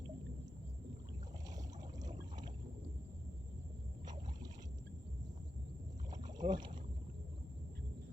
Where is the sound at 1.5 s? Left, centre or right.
Centre.